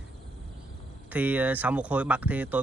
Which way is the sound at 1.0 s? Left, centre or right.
Centre.